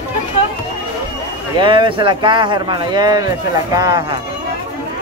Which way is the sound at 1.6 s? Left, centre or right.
Centre.